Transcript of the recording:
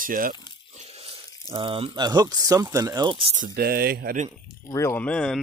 Yet. I hooked something else today. I didn't reel them in.